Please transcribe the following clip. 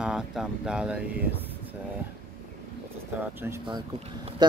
A tam dalej jest pozostała część parku.